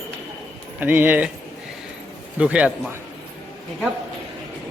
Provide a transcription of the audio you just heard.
आणि हे दुखी आत्मा.